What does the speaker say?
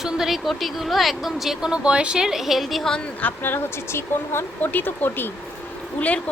সুন্দর এই কোটিগুলো একদম যে কোনো বয়সের, হেলদি হন আপনারা, হচ্ছে চিকন হন, কোটি তো কোটি, উলের।